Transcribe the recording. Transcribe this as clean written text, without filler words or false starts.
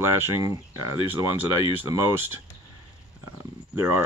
Lashing. These are the ones that I use the most. There are